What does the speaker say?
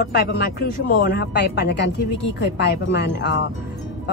ไปประมาณครึ่งชั่วโมงนะคะไปปั่นจักรยานที่วิกกี้เคยไปประมาณ